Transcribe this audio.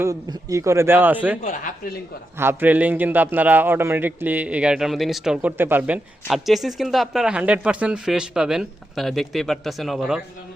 ই করে দেওয়া আছে। হাফ রেলিং করা। হাফ রেলিং কিন্তু আপনারা অটোমেটিকলি এই গাড়িটার মধ্যে ইনস্টল করতে পারবেন। আর চেসিস কিন্তু আপনারা 100% ফ্রেশ পাবেন, আপনারা দেখতেই পারতেছেন ওভারঅল।